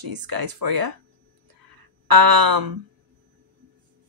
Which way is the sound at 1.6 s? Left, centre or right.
Right.